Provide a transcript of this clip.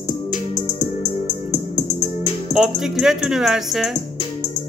Optik LED Universe.